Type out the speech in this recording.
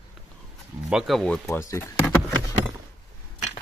Боковой пластик.